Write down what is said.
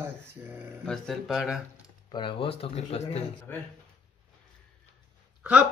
Gracias. Pastel para vos, toque el pastel. A ver.